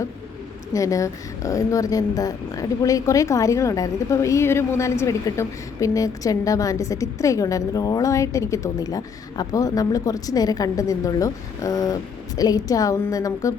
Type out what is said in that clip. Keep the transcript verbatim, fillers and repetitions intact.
പിന്നെ എന്ന് പറഞ്ഞാൽ എന്താ, അടിപൊളി കുറേ കാര്യങ്ങളുണ്ടായിരുന്നു. ഇതിപ്പോൾ ഈ ഒരു മൂന്നാലഞ്ച് വെടിക്കെട്ടും പിന്നെ ചെണ്ട, ബാൻഡ് സെറ്റ് ഇത്രയൊക്കെ ഉണ്ടായിരുന്നു. ഒരു ഓളമായിട്ട് എനിക്ക് തോന്നിയില്ല. അപ്പോൾ നമ്മൾ കുറച്ച് നേരം കണ്ടു നിന്നുള്ളൂ. ലേറ്റ് ആവുന്ന നമുക്ക്.